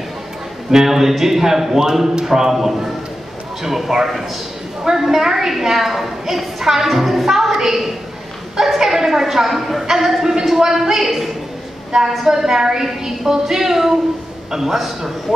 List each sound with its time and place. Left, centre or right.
0.7 s a woman's voice: centre